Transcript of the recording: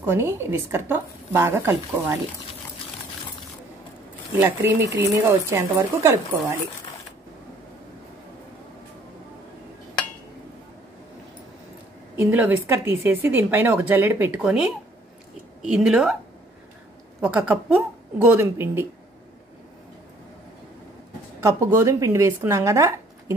కొని విస్కర్తో బాగా కలుపుకోవాలి. ఇలా క్రీమీ క్రీమీగా వచ్చేంత వరకు కలుపుకోవాలి. ఇందులో విస్కర్ తీసేసి దీనిపైన ఒక జల్లెడ పెట్టుకొని ఇందులో ఒక కప్పు గోధుమ పిండి, కప్పు గోధుమ పిండి వేసుకున్నాం కదా.